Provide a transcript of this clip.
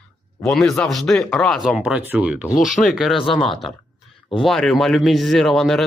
Вони завжди разом працюють. Глушник і резонатор. Варюємо алюмінізований.